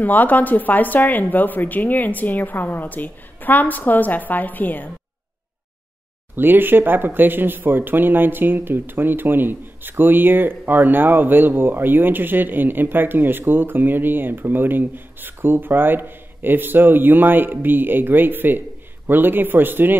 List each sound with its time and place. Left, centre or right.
0.0 s speech: left
6.3 s speech: right